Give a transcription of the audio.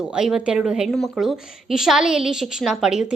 52 ಹೆಣ್ಣು ಮಕ್ಕಳು ಈ ಶಾಲೆಯಲ್ಲಿ ಶಿಕ್ಷಣ ಪಡೆಯುತ್ತಿದ್ದಾರೆ.